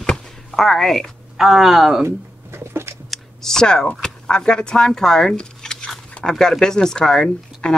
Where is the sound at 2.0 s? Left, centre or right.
Right.